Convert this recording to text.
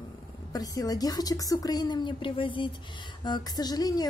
Просила девочек с Украины мне привозить. К сожалению,